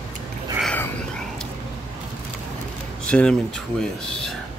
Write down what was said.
Cinnamon twist.